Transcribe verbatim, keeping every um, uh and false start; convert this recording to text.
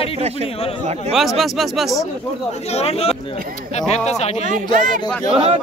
बस बस बस बस।